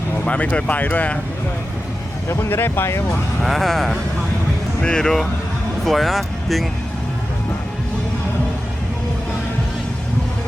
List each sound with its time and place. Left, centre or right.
0.3 s speech: centre
2.3 s speech: left
3.4 s speech: centre